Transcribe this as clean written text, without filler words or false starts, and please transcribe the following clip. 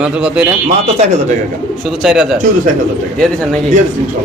মাত্র কত এটা? মাত্র 4000 টাকা। শুধু 4000? শুধু 4000 টাকা। দিয়ে দিচ্ছেন নাকি? দিয়ে দিচ্ছি ইনশাআল্লাহ।